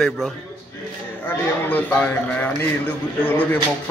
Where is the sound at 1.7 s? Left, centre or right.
Left.